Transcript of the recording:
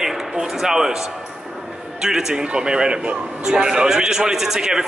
Alton Towers. Do the thing, come here, innit? But it's one of those. We just wanted to tick everything.